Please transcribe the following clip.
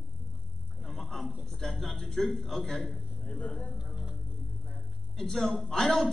That's not the truth? Okay. Amen. And so I don't